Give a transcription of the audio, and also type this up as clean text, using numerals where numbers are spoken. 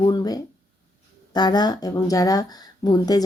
বুনবে তারা এবং যারা বুনতে।